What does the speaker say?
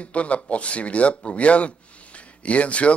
En la posibilidad pluvial y en Ciudad